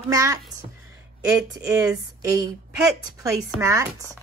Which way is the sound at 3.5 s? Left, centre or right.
Centre.